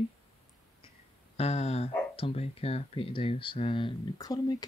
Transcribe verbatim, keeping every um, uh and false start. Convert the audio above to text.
Uh, Tom Baker, Peter Davison, Colin.